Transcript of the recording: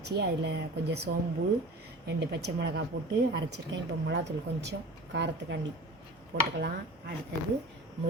அதில் கொஞ்சம் சோம்பு, 2 பச்சை மிளகா போட்டு அரைச்சிருக்கேன். இப்போ மிளகாத்தூள் கொஞ்சம் காரத்துக்காண்டி போட்டுக்கலாம். அடுத்தது.